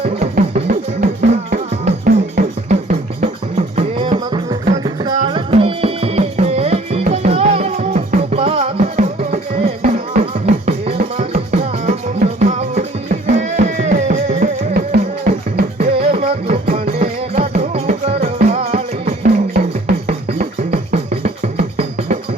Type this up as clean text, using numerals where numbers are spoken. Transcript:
હે મધુ પંચાળની દેવી દયાળુ, કૃપા કરો ને મા. હે મારી ચામુંડ માવડી રે, હે મધુ ખંડેલા ડુંગર વાળી.